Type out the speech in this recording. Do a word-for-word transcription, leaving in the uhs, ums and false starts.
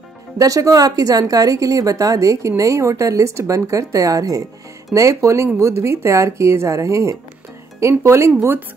दर्शकों, आपकी जानकारी के लिए बता दें कि नई वोटर लिस्ट बनकर तैयार है। नए पोलिंग बूथ भी तैयार किए जा रहे हैं। इन पोलिंग बूथ।